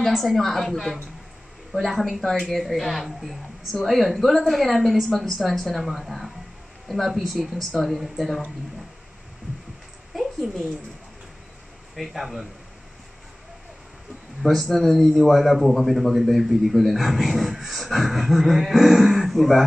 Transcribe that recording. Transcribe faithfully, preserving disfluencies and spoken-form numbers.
Hanggang saan yung aabutin. Wala kaming target or anything. So, ayun, goal lang talaga namin is magustuhan siya ng mga tao. And ma-appreciate yung story ng dalawang bida. Thank you, Maine. Kay Tabon. Basta naniniwala po kami na maganda yung pelikula namin. Diba?